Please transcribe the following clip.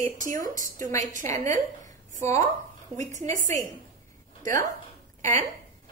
Stay tuned to my channel for witnessing the and